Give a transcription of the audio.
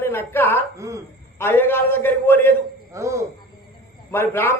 నక్క అయ్యగారి దగ్గరికి పోలేదు. మరి బ్రాహ్మణ.